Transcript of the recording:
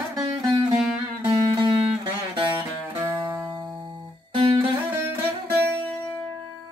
(no speech)